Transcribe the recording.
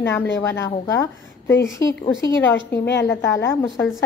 नाम लेवा ना होगा। तो उसी की रोशनी में अल्लाह ताला मुसलसल।